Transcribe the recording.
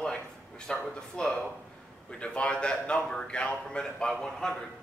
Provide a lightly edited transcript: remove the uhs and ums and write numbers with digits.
Length. We start with the flow. We divide that number, gallon per minute, by 100.